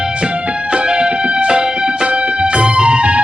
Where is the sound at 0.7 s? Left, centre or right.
Right.